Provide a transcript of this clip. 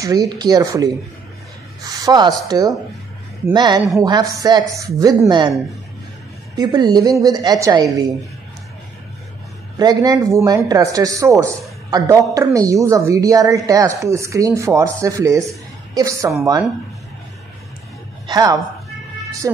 Read carefully. First, men who have sex with men, people living with HIV, pregnant woman, trusted source. A doctor may use a VDRL test to screen for syphilis if someone have